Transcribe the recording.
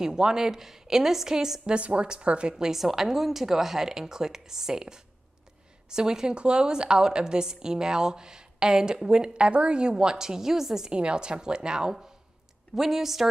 You wanted. In this case, this works perfectly, so I'm going to go ahead and click save. So we can close out of this email, and whenever you want to use this email template now, when you start